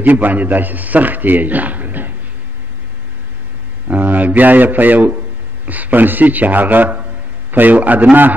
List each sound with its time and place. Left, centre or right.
0.0 s a man's voice: right
3.8 s a man's voice: right